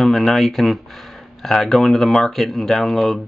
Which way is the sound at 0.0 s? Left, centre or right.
Centre.